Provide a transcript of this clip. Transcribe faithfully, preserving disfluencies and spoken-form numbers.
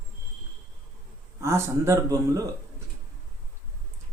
ఆ సందర్భంలో.